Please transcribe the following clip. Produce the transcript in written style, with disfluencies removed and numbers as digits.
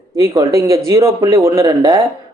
Equal to இங்கே 0.12.